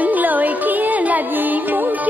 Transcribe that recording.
Những lời kia là vì muốn.